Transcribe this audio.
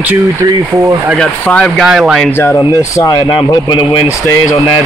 2, 3, 4. I got 5 guy lines out on this side, and I'm hoping the wind stays on that